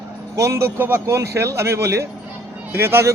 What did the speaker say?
কোন দুঃখ বা কোন সেল আমি বলি, ত্রেতা।